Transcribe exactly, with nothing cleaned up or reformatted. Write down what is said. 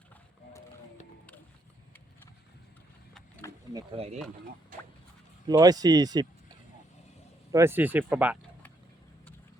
เม็ดเท่าไหร่เด้เนาะ ร้อยสี่สิบ ร้อยสี่สิบกว่าบาท